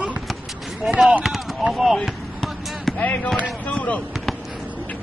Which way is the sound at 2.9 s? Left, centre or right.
Left.